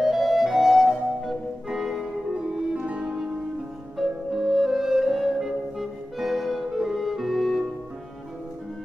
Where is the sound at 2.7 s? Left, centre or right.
Centre.